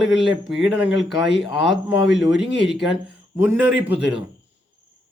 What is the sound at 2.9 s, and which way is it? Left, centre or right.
Speech, centre.